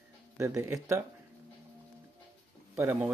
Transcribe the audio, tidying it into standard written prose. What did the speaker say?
Desde esta para mover.